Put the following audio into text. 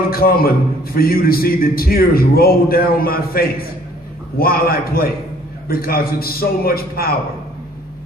Uncommon for you to see the tears roll down my face while I play because it's so much power.